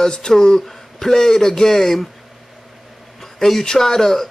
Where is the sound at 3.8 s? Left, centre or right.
Centre.